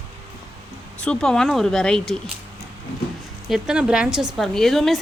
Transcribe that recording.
சூப்பரான ஒரு வெரைட்டி. எத்தனை பிரான்ச்சஸ் பாருங்கள். எதுவுமே.